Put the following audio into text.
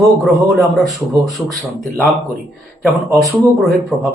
গ্রহ হলে আমরা শুভ সুখ শান্তি লাভ করি। যখন অশুভ গ্রহের প্রভাব